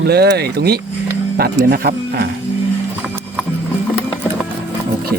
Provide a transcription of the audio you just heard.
เลย ตรงนี้ ตัดเลยนะครับ โอเค